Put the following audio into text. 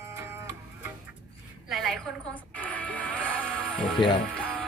หลาย ๆ คนคง โอเคครับ